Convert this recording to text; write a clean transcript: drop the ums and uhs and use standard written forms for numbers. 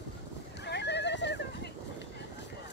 Sorry, sorry, sorry, sorry.